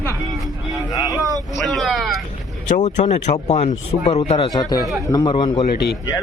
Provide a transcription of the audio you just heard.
1456 super ઉતારા સાથે, number 1 quality.